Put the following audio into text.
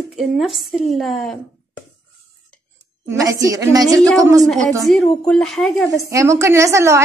نفس المقادير تكون مظبوطة. والمقادير وكل حاجة، بس يعني ممكن مثلا لو.